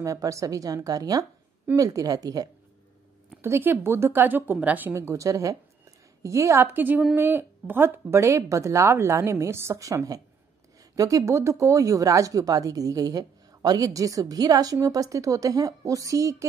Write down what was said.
समय पर सभी जानकारियां मिलती रहती है। तो देखिए, बुध का जो कुंभ राशि में गोचर है ये आपके जीवन में बहुत बड़े बदलाव लाने में सक्षम है, क्योंकि बुध को युवराज की उपाधि दी गई है और ये जिस भी राशि में उपस्थित होते हैं उसी के